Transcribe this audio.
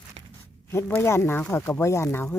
เห็ดบ่ย่านหนาว ข้อยก็บ่ย่านหนาวคื